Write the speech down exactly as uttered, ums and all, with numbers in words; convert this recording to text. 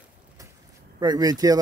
Right rear tail.